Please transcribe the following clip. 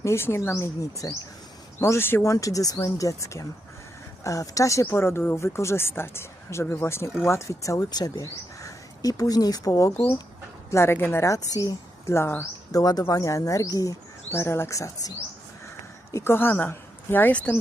Mięśnie dna miednicy. Możesz się łączyć ze swoim dzieckiem. W czasie porodu ją wykorzystać, żeby właśnie ułatwić cały przebieg. I później w połogu dla regeneracji, dla doładowania energii, dla relaksacji. I kochana, ja jestem